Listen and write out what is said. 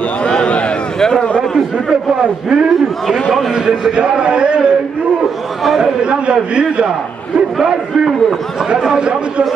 Saka ngatizvipe kwazviri. Por isso vamos nos entregar a Ele. Upenyu. Sejamos a vida. Tigadzirwe. Sejamos.